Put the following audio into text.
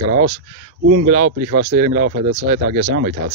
raus. Unglaublich, was der im Laufe der Zeit da gesammelt hat.